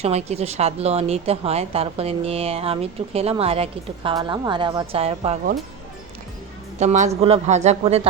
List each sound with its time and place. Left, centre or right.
0.0 s a woman's voice: right
6.7 s a woman's voice: right